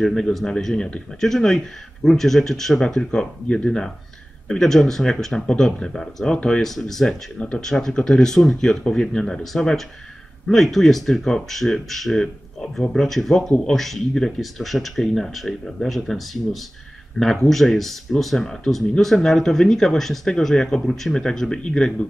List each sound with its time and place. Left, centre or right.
0.0 s speech: centre
7.3 s speech: centre
7.6 s speech: centre
17.2 s speech: centre